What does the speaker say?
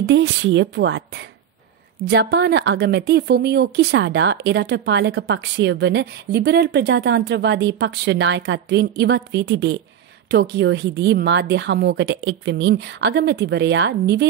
විදේශීය පුවත්. ජපාන අගමැති ෆුමියෝ කිෂාඩා එරට පාලක පක්ෂය වන ලිබරල් ප්‍රජාතන්ත්‍රවාදී පක්ෂ නායකත්වයෙන් ඉවත් වී තිබේ. ටෝකියෝහිදී මාධ්‍ය හමුවකට එක්වෙමින් අගමැතිවරයා.